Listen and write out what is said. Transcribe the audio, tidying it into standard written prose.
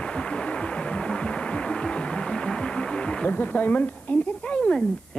Entertainment. Entertainment.